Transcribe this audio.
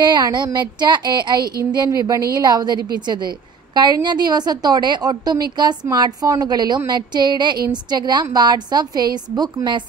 ആണ് Meta AI Indian വിപണിയിൽ അവതരിപ്പിച്ചത്. കഴിഞ്ഞ ദിവസത്തോടെ ഒട്ടുമിക്ക സ്മാർട്ട്ഫോണുകളിലും മെറ്റയുടെ ഇൻസ്റ്റഗ്രാം, വാട്സ്ആപ്പ്, ഫേസ്ബുക്ക്.